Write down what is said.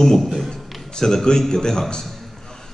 Summuteid, seda kõike tehakse.